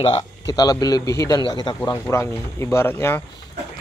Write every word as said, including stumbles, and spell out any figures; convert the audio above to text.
Nggak kita lebih-lebihi dan nggak kita kurang-kurangi. Ibaratnya.